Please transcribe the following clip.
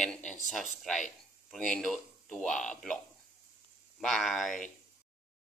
And subscribe Pengindu Tua Blog. Bye.